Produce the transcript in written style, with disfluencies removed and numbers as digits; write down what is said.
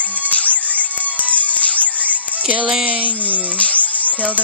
Killing. Kill the